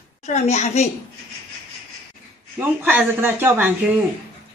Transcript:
这面粉，用筷子给它搅拌均匀。